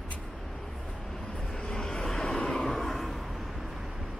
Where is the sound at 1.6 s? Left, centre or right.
Centre.